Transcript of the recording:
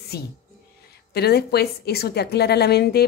Sí. Pero después eso te aclara la mente.